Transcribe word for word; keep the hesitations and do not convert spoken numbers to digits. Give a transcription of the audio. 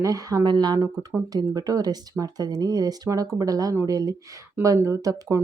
ಆಮೇಲೆ ನಾನು ಕುತ್ಕೊಂಡು ತಿಂದ್ಬಿಟ್ಟು ರೆಸ್ಟ್ ಮಾಡ್ತಾಯಿದ್ದೀನಿ. ರೆಸ್ಟ್ ಮಾಡೋಕ್ಕೂ ಬಿಡಲ್ಲ ನೋಡಿ, ಅಲ್ಲಿ ಬಂದು ತಪ್ಕೊಂಡು.